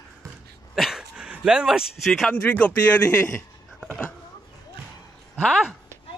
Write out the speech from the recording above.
Then why she come drink kopi only? Huh?